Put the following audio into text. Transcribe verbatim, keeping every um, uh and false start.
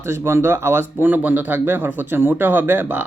বন্ধ, আওয়াজ পূর্ণ বন্ধ থাকবে, হরফ উচ্চারণ মোটা হবে বা।